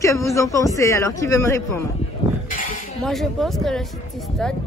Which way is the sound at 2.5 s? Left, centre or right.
Left.